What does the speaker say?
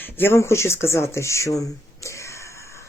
Я вам хочу сказати, що